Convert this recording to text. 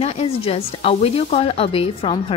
Is just a video call away from her.